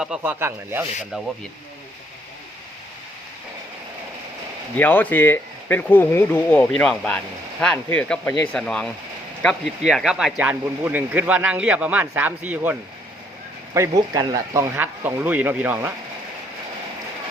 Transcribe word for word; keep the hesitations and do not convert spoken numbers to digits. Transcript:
ปลาควากั้งนั่นแล้วนี่คันเดาว่าผิด เดี๋ยวสิเป็นคู่หูดูโอพี่น้องบานท่านทื่อกับพญายสนอง กับพี่เตี้ยกับอาจารย์บุญผู้หนึ่งขึ้นว่านั่งเรียบประมาณสามสี่คน ไปบุกกันละต้องฮัดต้องลุยเนาะพี่น้องเนาะ